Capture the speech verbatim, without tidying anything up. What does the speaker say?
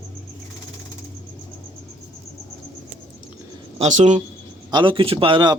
আসুন আরও কিছু পায়রা।